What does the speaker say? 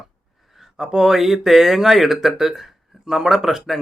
അപ്പോൾ ഈ തേങ്ങ എടുത്തിട്ട് നമ്മുടെ പ്രശ്നങ്ങൾ.